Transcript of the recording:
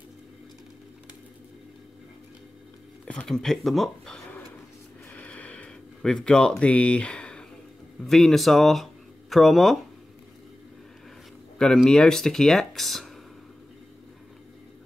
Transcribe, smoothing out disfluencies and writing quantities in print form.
If I can pick them up. We've got the Venusaur promo. We've got a Meowstic EX.